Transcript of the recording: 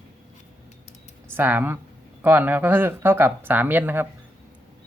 3ก้อนนะครับ ก็คือเท่ากับ3เม็ดนะครับ